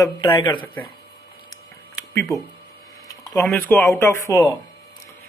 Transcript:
Try कर सकते हैं पीपो। तो हम इसको आउट ऑफ।